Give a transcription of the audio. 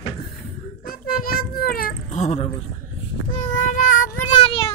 ହଁ, ରବର।